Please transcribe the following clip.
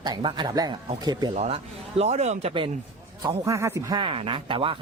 แต่งบ้างอันดับแรกอะโอเคเปลี่ยนล้อละล้อเดิมจะเป็น 265 55 นะ แต่ว่า